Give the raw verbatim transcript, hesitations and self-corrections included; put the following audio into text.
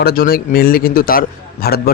করার জন্য মেনলি কিন্তু তার ভারতবর্ষ।